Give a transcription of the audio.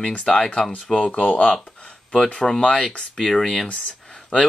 Means the icons will go up. But from my experience,